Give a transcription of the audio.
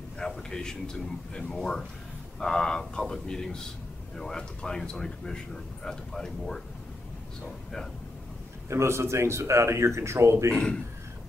Applications and more public meetings, you know, at the Planning and Zoning Commission or at the Planning Board. So, yeah. And most of the things out of your control being